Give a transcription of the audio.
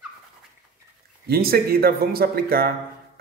E em seguida vamos aplicar